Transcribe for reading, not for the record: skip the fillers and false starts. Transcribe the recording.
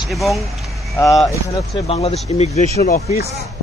এবং এখানে হচ্ছে বাংলাদেশ ইমিগ্রেশন অফিস।